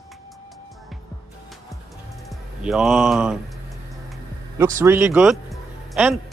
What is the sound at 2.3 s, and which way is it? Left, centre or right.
Speech, centre.